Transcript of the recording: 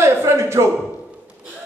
Yɛfrɛ no Job.